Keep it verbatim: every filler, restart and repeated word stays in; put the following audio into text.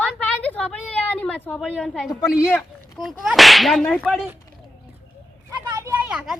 On fine સોપડી લેવાની માં સોપડી on fine. તો પણ એ કુંકવા યાર નહીં પાડી. આ ગાડી આવી આગળ.